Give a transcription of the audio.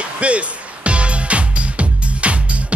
This.